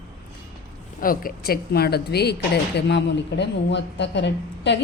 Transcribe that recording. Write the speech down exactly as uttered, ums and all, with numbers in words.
Okay, check ಮಾಡಿದ್ವಿ. ಈ ಕಡೆ ಮಾಮೂಲಿ ಕಡೆ ಮೂವತ್ತ ಕರೆಕ್ಟಾಗಿ.